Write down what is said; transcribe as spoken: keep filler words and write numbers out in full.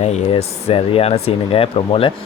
S, சரியான சீனுங்க ப்ரொமோவில்.